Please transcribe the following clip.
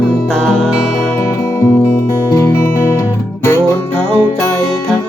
ำตา โดนเผาใจทั้ง